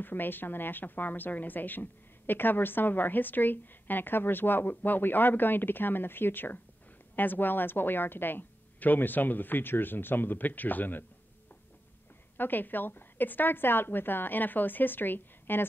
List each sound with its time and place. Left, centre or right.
0.0 s speech: left
12.4 s speech: left